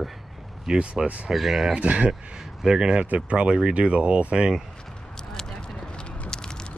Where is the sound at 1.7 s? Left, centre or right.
Right.